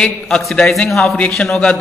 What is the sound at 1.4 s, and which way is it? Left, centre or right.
Speech, centre.